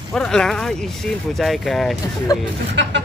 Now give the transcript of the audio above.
Ora lah, isin bocah, guys, isin.